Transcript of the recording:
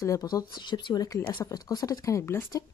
البطاطس الشيبسي، ولكن للأسف اتكسرت، كانت بلاستيك.